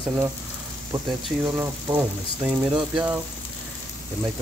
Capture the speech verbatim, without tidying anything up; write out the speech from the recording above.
In there, put that cheese on there, boom, and steam it up, y'all. And make